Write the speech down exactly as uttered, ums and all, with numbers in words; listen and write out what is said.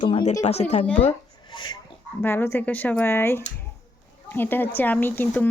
তোমাদের পাশে থাকবো। ভালো থেকো সবাই। এটা হচ্ছে আমি কিন্তু।